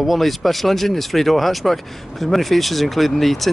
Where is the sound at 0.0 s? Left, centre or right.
Centre.